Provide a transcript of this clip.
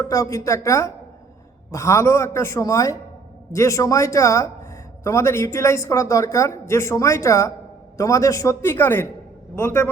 কিন্তু একটা ভালো একটা সময়, যে সময়টা তোমাদের ইউটিলাইজ করা দরকার, যে সময়টা তোমাদের সত্যিকারের বলতে।